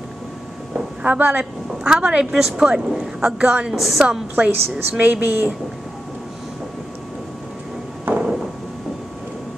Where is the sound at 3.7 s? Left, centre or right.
Centre.